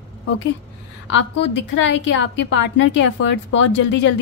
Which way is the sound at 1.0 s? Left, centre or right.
Left.